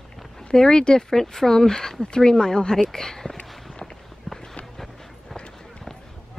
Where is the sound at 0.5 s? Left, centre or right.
Left.